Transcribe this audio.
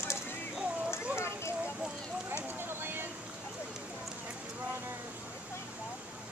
Check your runners.